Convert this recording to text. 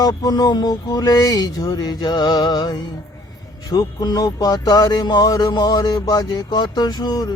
স্বপ্ন মুকুলেই ঝরে যায়। শুকনো পাতার মরমরে বাজে কত সুর।